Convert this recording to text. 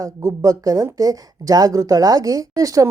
ಗುಬ್ಬಕ್ಕನಂತೆ ಜಾಗೃತಳಾಗಿ ಶ್ರೇಷ್ಠ.